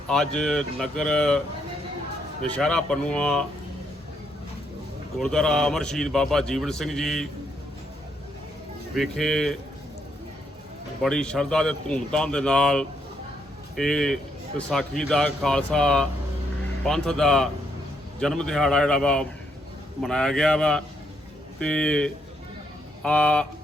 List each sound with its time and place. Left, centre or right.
0.1 s a man's voice: centre
2.6 s a man's voice: centre
5.1 s a man's voice: centre
9.0 s a man's voice: centre
11.0 s a man's voice: centre